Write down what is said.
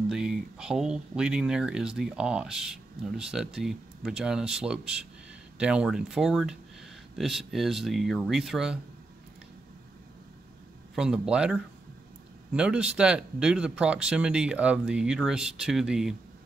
The hole leading there is the os. Notice that the vagina slopes downward and forward. This is the urethra from the bladder. Notice that due to the proximity of the uterus to the